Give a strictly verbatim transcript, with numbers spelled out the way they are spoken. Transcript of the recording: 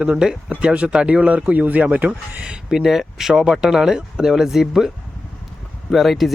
വരുന്നുണ്ട്. അത്യാവശ്യം തടിയുള്ളവർക്ക് യൂസ് ചെയ്യാൻ പറ്റും. പിന്നെ ഷോ ബട്ടൺ ആണ്. അതേപോലെ സിബ് വെറൈറ്റി.